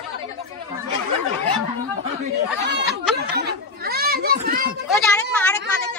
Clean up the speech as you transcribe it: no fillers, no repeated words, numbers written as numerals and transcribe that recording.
ওই যে আরেক মা, আরেক মা।